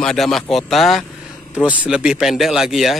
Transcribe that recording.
Ada mahkota, terus lebih pendek lagi ya.